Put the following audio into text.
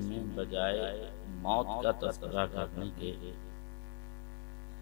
में बजाय मौत का तज़किरा करने के।